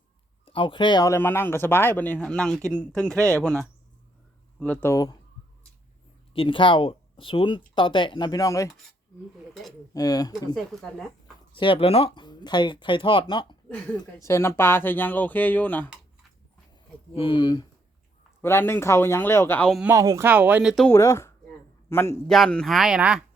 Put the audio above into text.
เอาแคร่เอาอะไรมานั่งก็สบายบัดนี้ นั่งกินเทิงแคร่พุ่นนะ ละโต กินข้าวศูนย์ต่อแตะนะพี่น้องเอ้ย เออ มันก็แซ่บคือกันนะ แซ่บแล้วเนาะ ไข่ทอดเนาะ ใส่น้ำปลาใส่หยังก็โอเคอยู่นะ ไข่เจียว เวลานึ่งข้าวหยังแล้วก็เอาหม้อหุงข้าวไว้ในตู้เด้อ จ้ะ มันย่านหายอะนะ